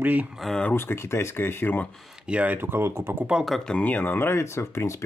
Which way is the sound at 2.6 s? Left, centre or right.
Right.